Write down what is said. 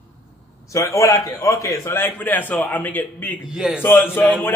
So, all okay, so like for there, so I may get big. Yes. So